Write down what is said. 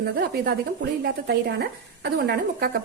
അപ്പോൾ ഇതധികം പുളിയില്ലാത്ത തൈരാണ്, അതുകൊണ്ടാണ് 3/4 കപ്പ്.